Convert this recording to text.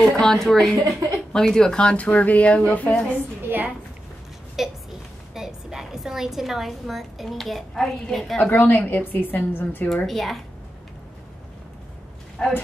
Contouring. Let me do a contour video real fast. Yeah. Ipsy. The Ipsy bag. It's only $10 a month and you get makeup. A girl named Ipsy sends them to her. Yeah. Oh.